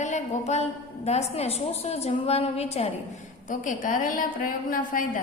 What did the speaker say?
ગોપાલદાસને શું શું જમવાનું વિચાર્યું? તો કે કારેલા પ્રયોગના ફાયદા.